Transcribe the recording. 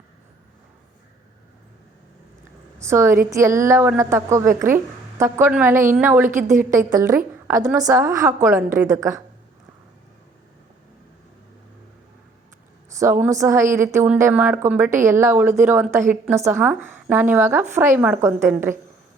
So ಈ ರೀತಿ ಎಲ್ಲವನ್ನು ತಕ್ಕೋಬೇಕ್ರಿ. ತಕ್ಕೊಂಡ್ಮೇಲೆ ಇನ್ನೂ ಉಳ್ಕಿದ್ದ ಹಿಟ್ಟು ಐತಲ್ರಿ, ಅದನ್ನು ಸಹ ಹಾಕ್ಕೊಳ್ಳೋಣ್ರಿ ಇದಕ್ಕೆ. ಸೊ ಅವನು ಸಹ ಈ ರೀತಿ ಉಂಡೆ ಮಾಡ್ಕೊಂಬಿಟ್ಟು ಎಲ್ಲ ಉಳಿದಿರೋವಂಥ ಹಿಟ್ಟನ್ನು ಸಹ ನಾನಿವಾಗ ಫ್ರೈ ಮಾಡ್ಕೊತೇನೆ ರೀ.